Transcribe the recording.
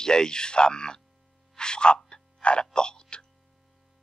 Vieille femme frappe à la porte.